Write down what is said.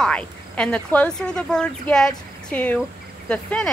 And the closer the birds get to the finish,